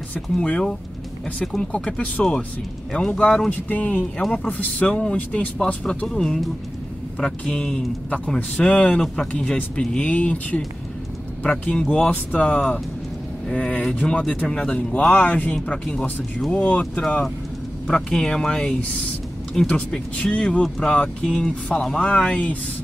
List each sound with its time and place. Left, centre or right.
0.5 s speech: centre
1.7 s speech: left
3.6 s speech: left; by 9.3 s centre
9.3 s speech: left